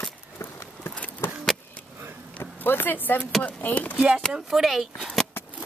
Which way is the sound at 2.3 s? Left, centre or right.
Left.